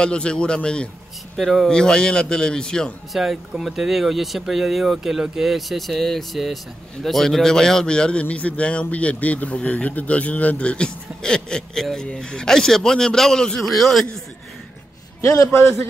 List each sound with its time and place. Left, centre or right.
0.0 s speech: centre
1.3 s speech: centre
3.1 s speech: centre
15.2 s a man's voice: left